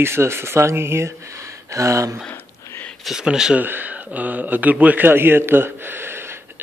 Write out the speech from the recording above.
Lisa Sasagi here. Just finished a good workout here at the